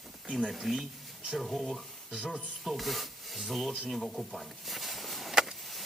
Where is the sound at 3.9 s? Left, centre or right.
Centre.